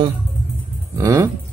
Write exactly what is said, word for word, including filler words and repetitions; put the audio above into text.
Hmm?